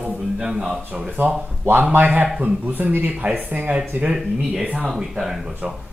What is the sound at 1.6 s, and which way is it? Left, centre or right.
A man's voice, right.